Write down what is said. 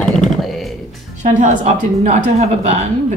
Plate. Chantel has opted not to have a bun.